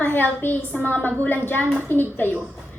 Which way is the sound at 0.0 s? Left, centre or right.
Left.